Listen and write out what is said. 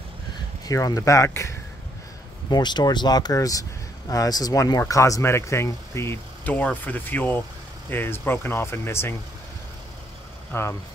Here on the back, more storage lockers. This is one more cosmetic thing. The door for the fuel is broken off and missing.